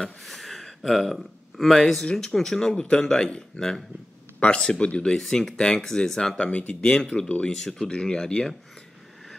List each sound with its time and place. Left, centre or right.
0.0 s a man's voice: centre; by 5.1 s left
5.1 s a man's voice: centre
6.3 s a man's voice: left
7.2 s speech: left
7.5 s a man's voice: centre